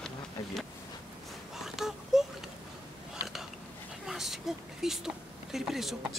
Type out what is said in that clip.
E via. Guarda, guarda, guarda, al massimo, l'hai visto? L'hai ripreso?